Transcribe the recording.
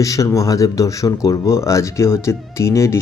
মহাদেব দর্শন করব। আজকে হচ্ছে 3